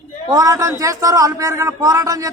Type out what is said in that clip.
పోరాటం చేస్తారు, అల్పేరుగా పోరాటం.